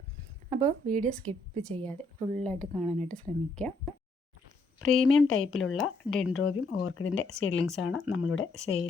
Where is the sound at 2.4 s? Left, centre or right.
Centre.